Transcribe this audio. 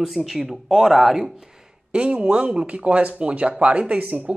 No sentido horário, em um ângulo que corresponde a 45